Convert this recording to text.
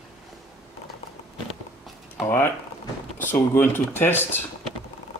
All right, so we're going to test.